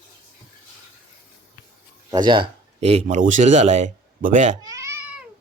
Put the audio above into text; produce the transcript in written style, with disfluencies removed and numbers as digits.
राजा, ए मला उशीर झालाय बब्या.